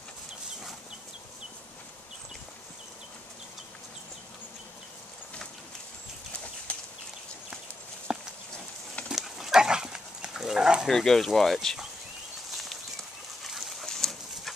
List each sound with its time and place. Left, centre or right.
6.7 s a sound: left
8.1 s a sound: centre
9.1 s dog: centre
10.9 s speech: centre
12.4 s bird flight: centre
13.4 s dog: centre
13.8 s livestock: centre